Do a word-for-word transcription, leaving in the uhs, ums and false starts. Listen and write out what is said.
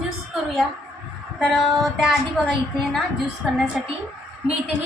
Juice करूया. तर त्याआधी बघा, इथे ना ज्यूस करण्यासाठी मी इथे ही.